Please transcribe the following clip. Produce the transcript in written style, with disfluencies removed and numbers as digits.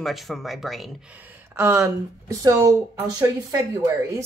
Much from my brain. So I'll show you February's.